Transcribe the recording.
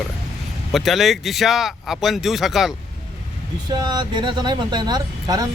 पण त्याला एक दिशा आपण देऊ शकाल? दिशा देण्याचं नाही म्हणता येणार, कारण.